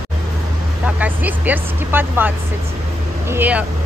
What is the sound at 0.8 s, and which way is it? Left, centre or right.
Speech, centre.